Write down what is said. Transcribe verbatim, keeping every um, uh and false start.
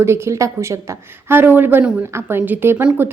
देखील टाकू शकता. हा रोल बनवून आपण जिथे पण कुत्रा.